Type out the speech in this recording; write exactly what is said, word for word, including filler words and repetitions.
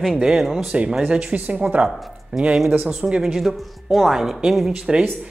Vendendo, eu não sei, mas é difícil encontrar. Linha M da Samsung é vendido online, M vinte e três.